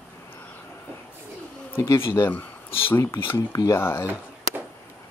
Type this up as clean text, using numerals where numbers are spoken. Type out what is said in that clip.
He gives you them sleepy, sleepy eyes.